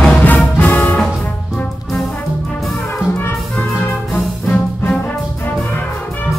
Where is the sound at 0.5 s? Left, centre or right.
Left.